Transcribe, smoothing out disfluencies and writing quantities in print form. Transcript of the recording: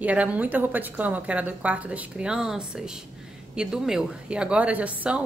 E era muita roupa de cama, que era do quarto das crianças e do meu. E agora já são